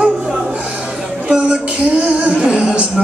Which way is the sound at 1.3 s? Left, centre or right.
Right.